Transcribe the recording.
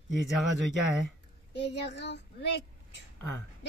ये जगह जो क्या है? ये जगह वेस्ट। हाँ।